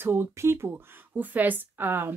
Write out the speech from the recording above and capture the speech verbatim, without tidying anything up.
Told people who first um,